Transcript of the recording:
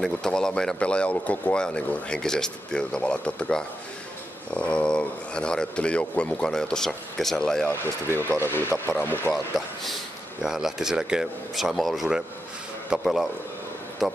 Niin kuin tavallaan meidän pelaaja on ollut koko ajan niin kuin henkisesti tietyllä tavalla. Totta kai hän harjoitteli joukkueen mukana jo tuossa kesällä ja tietysti viime kaudella tuli Tapparaan mukaan. Ja hän lähti selkeä, sai mahdollisuuden tapella.